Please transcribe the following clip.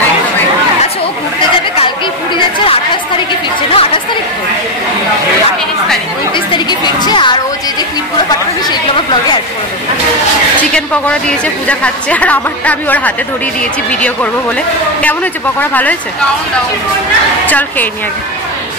আচ্ছা, ও ঘুরতে যাবে, কালকেই পুরী যাচ্ছে, আর 28 তারিখে ফিরছে না? 28 তারিখ তো 29 তারিখে ফিরছে। আর ও যে যে ক্লিপগুলো পাঠাবে আমি সেগুলো আমার ব্লগে অ্যাড করে দেবো। চিকেন পকোড়া দিয়েছে, পূজা খাচ্ছে, আর আমারটা আমি ওর হাতে ধরিয়ে দিয়েছি ভিডিও করবো বলে। কেমন হয়েছে পকোড়া? ভালো হয়েছে? চল খেয়ে নি আগে।